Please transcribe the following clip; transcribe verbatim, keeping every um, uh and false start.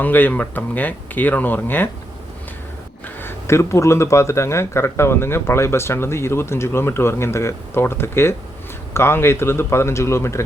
காங்கயம் வட்டம்ங்க, கீரனூருங்க. திருப்பூர்லேருந்து பார்த்துட்டாங்க கரெக்டாக வந்துங்க பழைய பஸ் ஸ்டாண்ட்லேருந்து இருபத்தஞ்சி கிலோமீட்டர் வருங்க இந்த தோட்டத்துக்கு. காங்கயத்துலேருந்து பதினஞ்சு கிலோமீட்டர்.